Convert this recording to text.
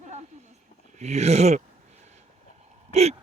Ja.